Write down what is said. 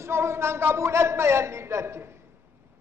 Zoruyla kabul etmeyen millettir.